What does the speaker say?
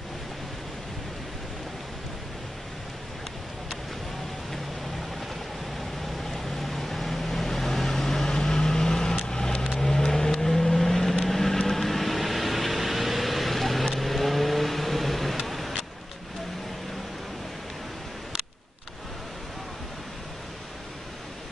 (no speech)